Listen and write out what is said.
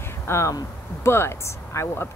But I will